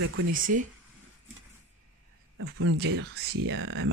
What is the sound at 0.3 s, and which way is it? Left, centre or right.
Speech, right.